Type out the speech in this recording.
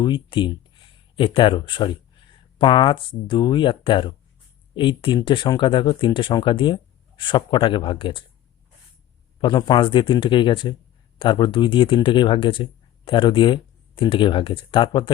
2 3 এই 13, সরি 5 2 আর 13, এই তিনটে সংখ্যা দেখো, তিনটে সংখ্যা দিয়ে সব কটাকে ভাগ গেছে। প্রথম 5 দিয়ে তিনটেকেই গেছে, তারপর 2 দিয়ে তিনটেকেই ভাগ গেছে, 13 দিয়ে তিনটেকেই ভাগ গেছে। তারপর।